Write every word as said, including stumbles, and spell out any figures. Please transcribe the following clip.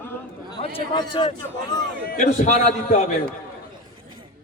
একটু সাড়া দিতে হবে।